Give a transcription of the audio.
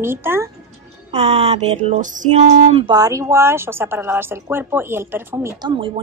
Bonita. A ver, loción, body wash, o sea, para lavarse el cuerpo, y el perfumito, muy bonito.